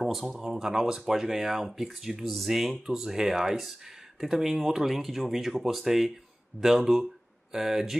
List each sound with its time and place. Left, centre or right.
0.0 s speech: centre
6.5 s speech: left
7.5 s speech: centre